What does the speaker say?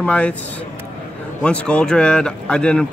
Mites, one Skull Dread. I didn't